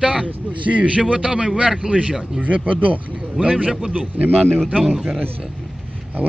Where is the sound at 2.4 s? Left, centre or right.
Right.